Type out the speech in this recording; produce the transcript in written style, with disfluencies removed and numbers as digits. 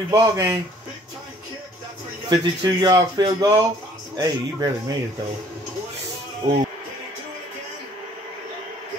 Ball game. 52-yard field goal. Hey, you barely made it though. Ooh.